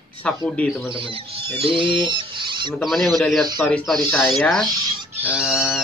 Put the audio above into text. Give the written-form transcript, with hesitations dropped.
Sapudi teman-teman. Jadi teman-teman yang udah lihat story-story saya,